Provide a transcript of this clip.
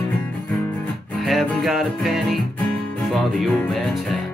I haven't got a penny for the old man's hat.